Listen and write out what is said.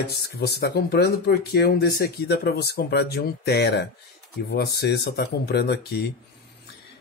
Que você está comprando, porque um desse aqui dá para você comprar de 1 tera e você só está comprando aqui.